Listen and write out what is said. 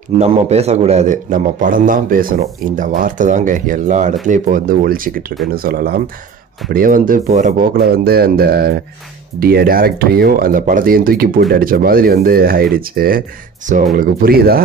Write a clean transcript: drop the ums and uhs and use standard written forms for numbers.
நம்ம பேசக்கூடாது, நம்ம படம் தான் பேசணும். இந்த வார்த்தை தாங்க எல்லா இடத்துலையும் இப்போ வந்து ஒழிச்சிக்கிட்டு இருக்குன்னு சொல்லலாம். அப்படியே வந்து போகிற போக்கில் வந்து அந்த டேரக்டரையும் அந்த படத்தையும் தூக்கி போட்டு அடித்த மாதிரி வந்து ஆயிடுச்சு. ஸோ உங்களுக்கு புரியுதா?